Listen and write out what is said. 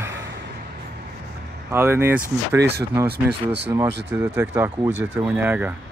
Ali nije prisutno u smislu da se možete da tek tako uđete u njega.